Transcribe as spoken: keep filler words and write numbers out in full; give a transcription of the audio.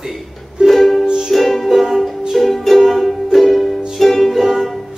สี่ ชูวับชูวับ ชูวับ